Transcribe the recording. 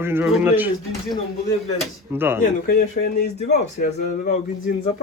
Він Проблеми з бензином були, блядь. Да. Ні, ну конечно, я не іздівався, я заливав бензин.